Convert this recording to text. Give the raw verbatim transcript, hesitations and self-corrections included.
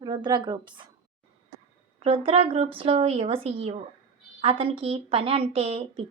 Rudra groups. Rudra గ్రూప్స్లో యువ CEO. అతనికి పని అంటే పిచ్చి.